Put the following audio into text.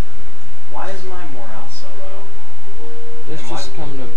Why is my morale so low? This just come to.